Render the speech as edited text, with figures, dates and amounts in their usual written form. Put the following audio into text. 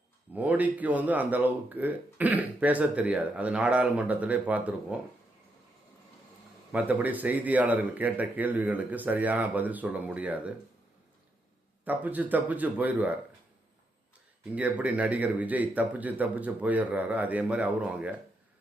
மோடிக்கு வந்து அந்த அளவுக்கு பேச தெரியாது. அது நாடாளுமன்றத்திலே பார்த்துருப்போம். மற்றபடி செய்தியாளர்கள் கேட்ட கேள்விகளுக்கு சரியான பதில் சொல்ல முடியாது. தப்பிச்சு தப்பிச்சு போயிடுவார். இங்கே எப்படி நடிகர் விஜய் தப்பிச்சு தப்பிச்சு போயிடுறாரோ அதே மாதிரி அவரும் அங்கே.